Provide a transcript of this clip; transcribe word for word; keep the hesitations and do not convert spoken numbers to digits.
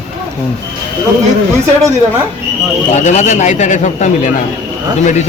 দুই সাইডে দিলে না? মাঝে মাঝে নাই থাকে, সবটা মিলে না। মেডিসিন।